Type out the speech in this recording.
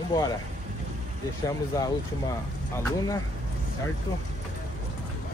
Vambora. Deixamos a última aluna, certo?